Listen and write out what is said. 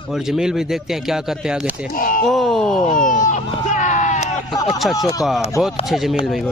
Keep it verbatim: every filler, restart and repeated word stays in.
और जमील भाई देखते हैं क्या करते हैं आगे से। ओ अच्छा चौका, बहुत अच्छे जमील भाई।